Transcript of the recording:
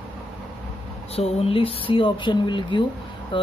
So only C option will give.